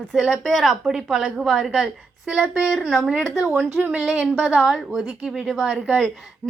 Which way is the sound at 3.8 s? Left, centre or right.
Centre.